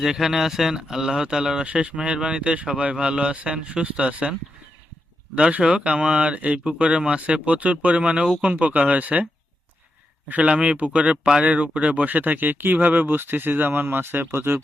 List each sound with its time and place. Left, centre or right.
0.0 s speech: centre
1.6 s speech: right
7.4 s speech: right
10.2 s speech: right